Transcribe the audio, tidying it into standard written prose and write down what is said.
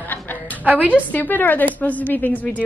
Are we just stupid or are there supposed to be things we do?